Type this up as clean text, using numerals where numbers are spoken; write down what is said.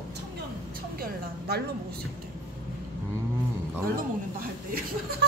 청결란 날로 먹을 수 있대. 날로 먹는다 할 때.